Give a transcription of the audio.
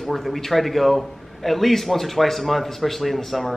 Worth it. We tried to go at least once or twice a month, especially in the summer.